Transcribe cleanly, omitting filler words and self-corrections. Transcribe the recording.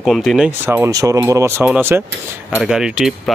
কমতি নেই, sound showroom বরাবর সাউন্ড আছে। আর গাড়িটি।